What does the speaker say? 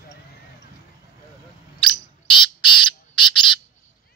(no speech)